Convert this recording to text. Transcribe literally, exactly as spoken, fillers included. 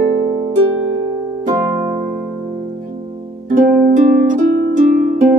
(no speech)